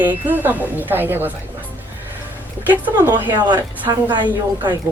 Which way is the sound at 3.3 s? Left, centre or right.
Right.